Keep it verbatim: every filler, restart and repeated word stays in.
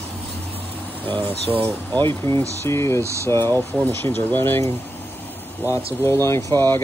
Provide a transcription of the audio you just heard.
Uh, so all you can see is uh, all four machines are running. Lots of low-lying fog.